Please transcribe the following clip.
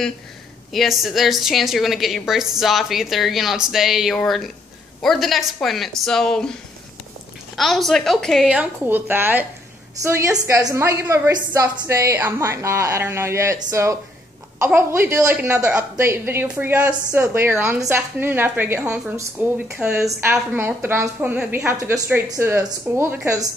Yes, there's a chance you're going to get your braces off either, you know, today or the next appointment. So I was like, okay, I'm cool with that. So yes, guys, I might get my braces off today. I might not. I don't know yet. So I'll probably do like another update video for you guys later on this afternoon after I get home from school, because after my orthodontist appointment, we have to go straight to school because